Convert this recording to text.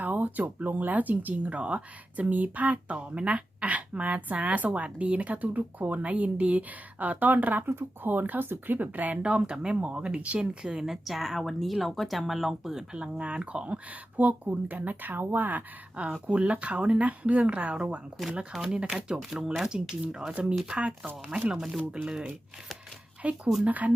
เขาจบลงแล้วจริงๆหรอ จะมีภาคต่อไหมนะ อ่ะ มาจ้าสวัสดีนะคะทุกๆคนนะยินดีต้อนรับทุกๆคนเข้าสู่คลิปแบบ random กับแม่หมอกันอีกเช่นเคยนะจ๊ะเอาวันนี้เราก็จะมาลองเปิดพลังงานของพวกคุณกันนะคะว่าคุณและเขาเนี่ยนะเรื่องราวระหว่างคุณและเขาเนี่ยนะคะ จบลงแล้วจริงๆหรอจะมีภาคต่อไหมเรามาดูกันเลย ให้คุณนะคะ